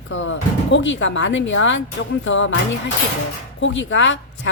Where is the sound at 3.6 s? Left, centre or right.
Left.